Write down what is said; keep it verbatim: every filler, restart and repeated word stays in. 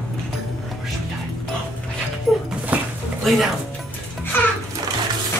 Where should we hide? Oh, I got it. Lay down.